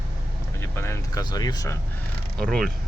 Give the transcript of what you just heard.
Вроді панель така згорівша. Руль.